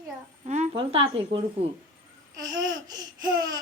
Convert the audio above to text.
పొల తాతయ్య కొడుకు.